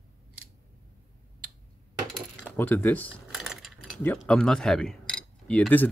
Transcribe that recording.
What is this? Yep, I'm not happy. Yeah, this is